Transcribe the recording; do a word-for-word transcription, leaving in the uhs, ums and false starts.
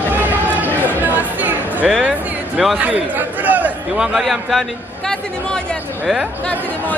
Tumewasili. Eh, mewasili. Kimwangalia mtani. Kazi ni moja tu. Eh? Kazi ni moja.